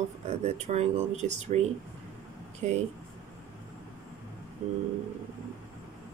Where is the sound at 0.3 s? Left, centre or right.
Right.